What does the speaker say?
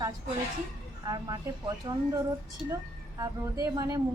কাজ করেছি। আর মাঠে প্রচণ্ড রোদ ছিল, আর রোদে মানে।